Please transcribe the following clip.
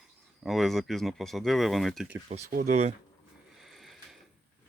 Але запізно посадили, вони тільки посходили.